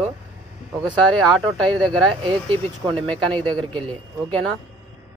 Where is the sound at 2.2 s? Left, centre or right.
Right.